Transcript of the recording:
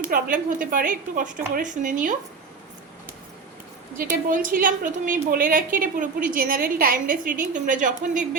Problem হতে পারে, একটু কষ্ট করে শুনে নিও। যেটা বলছিলাম প্রথমেই বলে রাখি, এটা পুরোপুরি general timeless reading. তোমরা যখন দেখবে।